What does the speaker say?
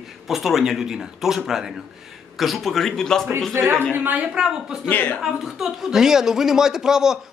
Постороння людина. Тоже правильно. Кажу, покажіть, будь ласка, При дверях удостоверення. немає права постороннього. Ні. А хто откуда? Ні, ну ви не маєте права.